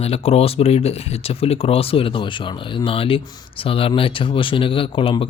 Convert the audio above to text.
നല്ല cross breed HFൽ cross വരുന്ന പശുവാണ്. അത് 4 സാധാരണ HF പശുവിനൊക്കെ കുളമ്പ്.